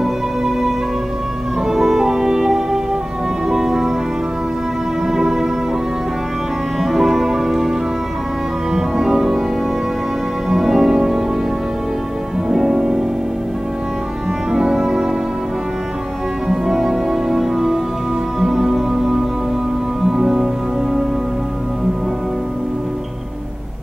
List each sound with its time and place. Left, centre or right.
1.7 s music: centre
5.0 s music: centre
6.8 s music: centre
8.7 s music: centre
10.5 s music: centre
12.4 s music: centre
14.5 s music: centre
16.4 s music: centre